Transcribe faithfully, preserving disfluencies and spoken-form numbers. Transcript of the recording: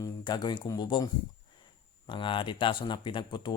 Gagawin kong bubong. Mga ritaso na pinagputulan.